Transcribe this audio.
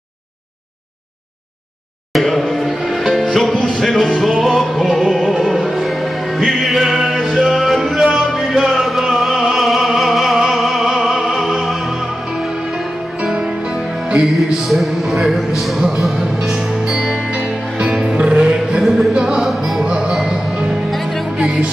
Yo puse los ojos y ella la mirada. Quise entre mis manos retener el agua. Y